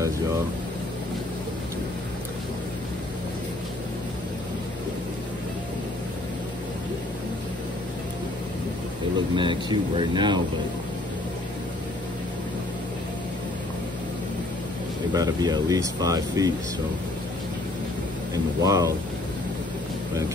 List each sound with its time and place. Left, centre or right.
9.3 s speech: centre
15.1 s speech: centre
18.3 s speech: centre